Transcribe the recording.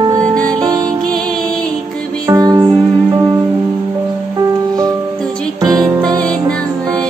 न लेंगे एक भी दम। तुझे कितना।